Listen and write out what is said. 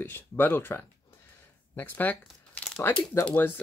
Battle Trap. Next pack. So I think that was